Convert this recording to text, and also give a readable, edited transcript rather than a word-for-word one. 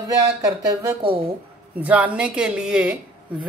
कर्तव्य को जानने के लिए।